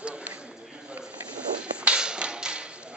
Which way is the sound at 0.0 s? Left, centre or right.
Right.